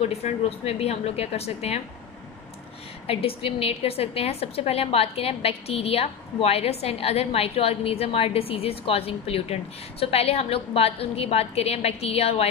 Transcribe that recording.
Different groups में भी हम लोग क्या कर सकते हैं, डिस्क्रिमिनेट कर सकते हैं। सबसे पहले हम बात करें bacteria, virus and other micro organism are diseases causing pollutant. So पहले हम लोग उनकी बात करें बैक्टीरिया और वायरस।